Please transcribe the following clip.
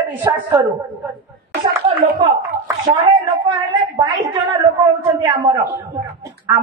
ବିଶ୍ୱାସ କରୁ। ଲୋକ 100 ଲୋକ ହେଲେ 22 ଜଣ ଲୋକ ହଉଛନ୍ତି ଆମର।